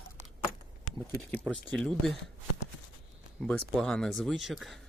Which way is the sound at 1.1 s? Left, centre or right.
Centre.